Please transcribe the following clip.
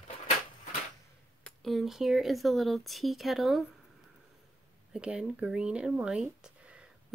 And here is a little tea kettle. Again, green and white.